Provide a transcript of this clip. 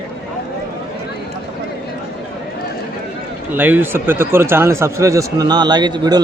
Live చూస్తే ప్రతి ఒక్కరు ఛానల్ని సబ్స్క్రైబ్ చేసుకున్నా, అలాగే వీడియో.